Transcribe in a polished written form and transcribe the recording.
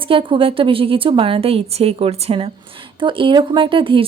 আজকে আর খুব একটা বেশি কিছু বানাতে ইচ্ছেই করছে না। তো এরকম একটা ধীর।